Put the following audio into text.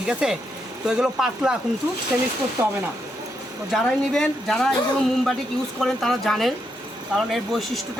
ঠিক আছে? তো এগুলো পাতলা, কিন্তু সেমিস করতে হবে না। তো যারাই নেবেন, যারা এগুলো মোমবাটিক ইউজ করেন তারা জানেন, কারণ এর বৈশিষ্ট্যটা।